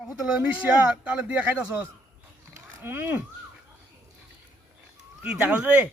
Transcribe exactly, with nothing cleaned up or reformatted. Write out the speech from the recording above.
হুতলে মিশিয়া তাহলে দিয়ে খাইতাছস। উম। কি জাল রে।